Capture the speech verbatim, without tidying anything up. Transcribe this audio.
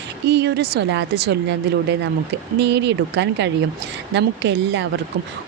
ഈ ഒരു സ്വലാത്ത് ചൊല്ലുന്നതിലൂടെ നമുക്ക് നേടിയെടുക്കാൻ കഴിയും. നമുക്കെല്ലാവർക്കും.